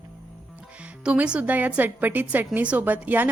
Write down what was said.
तुम्ही सुद्धा या चटपटीत चटणीसोबत या.